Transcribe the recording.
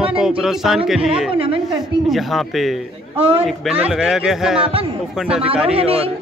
को प्रोत्साहन के लिए यहाँ पे एक बैनर लगाया गया है। उपखंड अधिकारी और।